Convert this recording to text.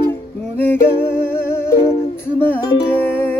胸が詰まって。